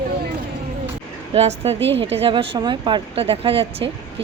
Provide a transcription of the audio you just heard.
রাস্তা দিয়ে হেঁটে যাবার সময় পার্কটা দেখা যাচ্ছে।